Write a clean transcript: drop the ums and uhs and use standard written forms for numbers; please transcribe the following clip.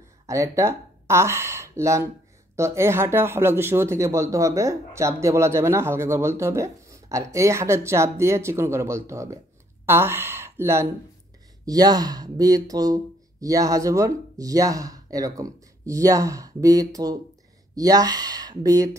আর একটা আহলান। তো এই হাটা হলকের শুরু থেকে বলতে হবে, চাপ দিয়ে বলা যাবে না, হালকা করে বলতে হবে। আর এই হাটার চাপ দিয়ে চিকন করে বলতে হবে। আহলান। ইয়াহ বিতু, ইয়াহ জবর ইয়াহ, এরকম ইয়াহ বিতু, ইয়াহ বিতু।